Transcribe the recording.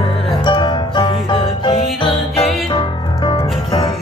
Jesus, Jesus, Jesus.